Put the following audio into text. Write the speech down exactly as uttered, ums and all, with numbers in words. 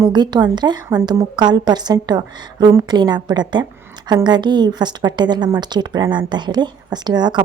ಮುಗೀತು ಅಂದರೆ ಒಂದು ಮುಕ್ಕಾಲು percent room clean ಆಗಿಬಿಡುತ್ತೆ. ಹಾಗಾಗಿ ಫಸ್ಟ್ ಬಟ್ಟೆದೆಲ್ಲ ಮಡಚಿ ಇಟ್ಬಿಡೋಣ ಅಂತ ಹೇಳಿ ಫಸ್ಟ್ ಇವಾಗ.